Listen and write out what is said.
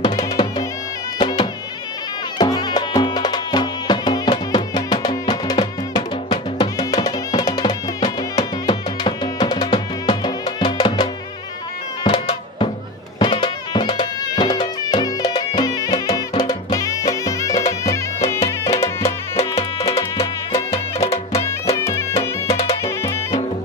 (no speech)